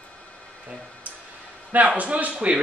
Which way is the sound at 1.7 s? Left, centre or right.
Right.